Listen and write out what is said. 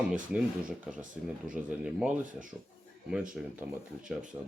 Ми з ним дуже, каже, сильно дуже займалися, щоб менше він там відлічався.